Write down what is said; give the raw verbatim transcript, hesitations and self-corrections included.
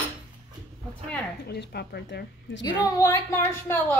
What's the matter? I just pop right there. Just You don't like marshmallow.